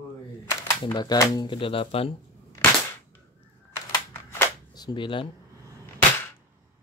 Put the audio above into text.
Tembakan ke-8, 9.